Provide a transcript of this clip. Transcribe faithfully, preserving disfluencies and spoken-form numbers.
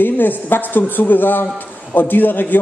Dem ist Wachstum zugesagt und dieser Region.